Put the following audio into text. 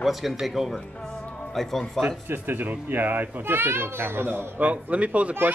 What's going to take over? iPhone 5? Just digital, yeah, iPhone, just digital cameras. No. Well, let me pose a question.